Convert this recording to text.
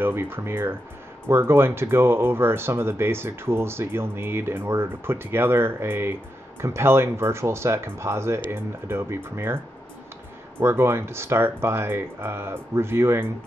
Adobe Premiere. We're going to go over some of the basic tools that you'll need in order to put together a compelling virtual set composite in Adobe Premiere. We're going to start by reviewing